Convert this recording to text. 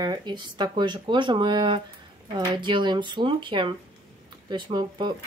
Из такой же кожи мы делаем сумки. То есть мы